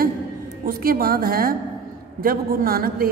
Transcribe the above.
उसके बाद है जब गुरु नानक देव।